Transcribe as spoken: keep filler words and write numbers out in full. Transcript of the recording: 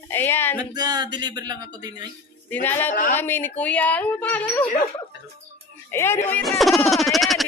Ayan. Nag-deliver lang ako din ay. Dinala po kami ni Kuya. Ano pangalan mo? Ayan, Kuya Taro. Ayan.